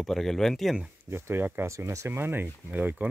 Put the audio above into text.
Para que lo entiendan, yo estoy acá hace una semana y me doy con